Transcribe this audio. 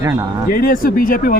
JDS BJP.